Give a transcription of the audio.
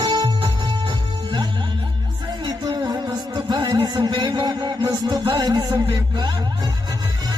तो मस्त बानी संबेमा, मस्त बानी संबेमा।